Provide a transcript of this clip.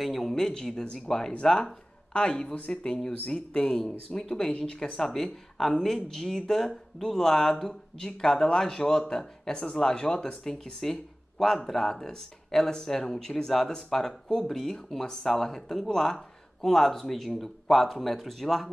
Tenham medidas iguais a, aí você tem os itens. Muito bem, a gente quer saber a medida do lado de cada lajota. Essas lajotas têm que ser quadradas. Elas serão utilizadas para cobrir uma sala retangular com lados medindo 4 metros de largura.